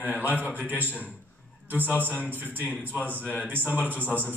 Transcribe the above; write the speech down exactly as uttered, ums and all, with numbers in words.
Uh, live application twenty fifteen. It was uh, December twenty.